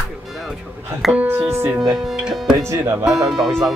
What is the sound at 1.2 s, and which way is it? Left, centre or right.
Speech, right.